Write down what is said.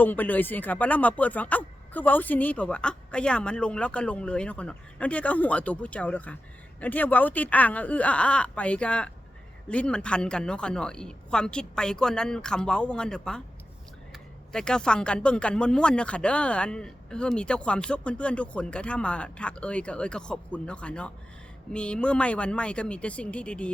ลงไปเลยสิค่ะ บัดแล้วมาเปิดฟัง เอ้า คือเว้าสินี้ เพราะว่า เอ้า ก็อย่ามันลงแล้วก็ลงเลยเนาะค่ะเนาะ ลางเทื่อก็หัวตัวผู้เจ้าเด้อค่ะ ลางเทื่อเว้าติดอ่างอะอื้ออะอะไปก็ลิ้นมันพันกันเนาะค่ะเนาะ ความคิดไปก่อนนั้นคำเว้าว่างั้นเถอะปะ แต่ก็ฟังกันเบิ่งกันม่วนๆ เนาะค่ะเด้อ อันเฮอมีแต่ความสุขเพื่อนๆ ทุกคน ก็ถ้ามาทักเอยก็เอยก็ขอบคุณเนาะค่ะเนาะ มีมื้อใหม่วันใหม่ก็มีแต่สิ่งที่ดีๆ